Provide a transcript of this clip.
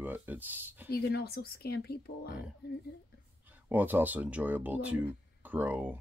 But it's... You can also scam people. Yeah. Well, it's also enjoyable to grow.